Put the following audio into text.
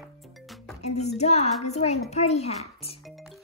And this dog is wearing a party hat.